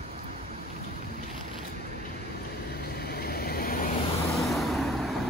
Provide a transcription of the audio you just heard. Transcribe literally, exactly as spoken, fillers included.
(no speech)